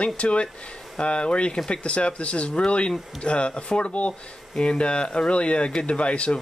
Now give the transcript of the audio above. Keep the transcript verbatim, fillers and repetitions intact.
Link to it, uh, where you can pick this up. This is really uh, affordable and uh, a really uh, good device.